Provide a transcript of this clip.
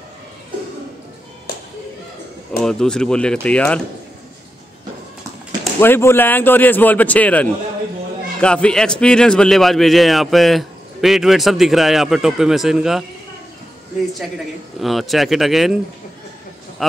और दूसरी बॉल लेकर तैयार, वही बॉल लेंथ और ये इस बॉल पे 6 रन। काफ़ी एक्सपीरियंस बल्लेबाज भेजे हैं यहाँ पे, पेट वेट सब दिख रहा है यहाँ पे टोपे में से इनका। Please check it again. Check it again.